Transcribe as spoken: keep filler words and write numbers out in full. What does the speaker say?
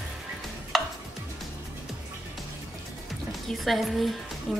Aqui serve em